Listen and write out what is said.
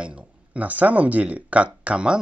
На самом деле, как команда.